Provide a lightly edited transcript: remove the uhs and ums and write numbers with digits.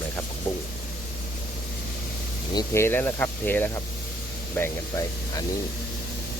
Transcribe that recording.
หน่อยครับผักบุ้ง นี่เทแล้วนะครับ เทแล้วครับ แบ่งกันไป อันนี้